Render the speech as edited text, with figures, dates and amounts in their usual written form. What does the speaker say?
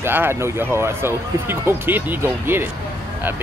God know your heart. So if you go get it, you go get it.